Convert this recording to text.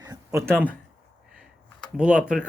Отам була.